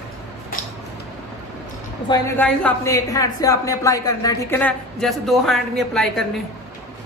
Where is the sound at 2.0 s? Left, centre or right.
Centre.